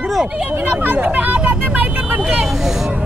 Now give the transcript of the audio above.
ये बिना फालतू में आ जाते बाइकर बन के।